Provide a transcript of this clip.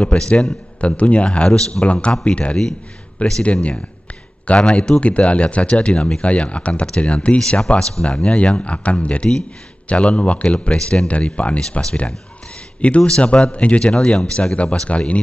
Presiden tentunya harus melengkapi dari presidennya. Karena itu kita lihat saja dinamika yang akan terjadi nanti, siapa sebenarnya yang akan menjadi calon wakil presiden dari Pak Anies Baswedan. Itu sahabat Enjoy Channel yang bisa kita bahas kali ini.